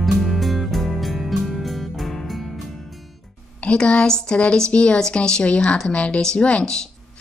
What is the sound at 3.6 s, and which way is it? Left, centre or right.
Speech, left.